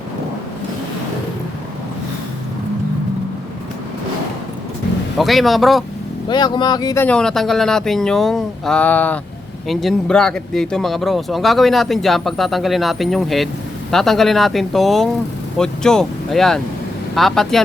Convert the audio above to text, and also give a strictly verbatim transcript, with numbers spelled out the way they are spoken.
Okay mga bro. So ayan, kung makikita nyo, natanggal na natin yung uh, engine bracket dito mga bro. So ang gagawin natin dyan, pagtatanggalin natin yung head, tatanggalin natin tong eight. Ayan. Apat yan.